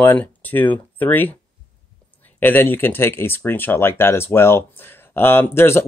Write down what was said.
1, 2, 3. And then you can take a screenshot like that as well. There's